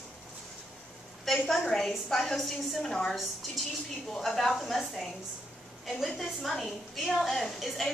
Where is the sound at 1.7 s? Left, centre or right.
Centre.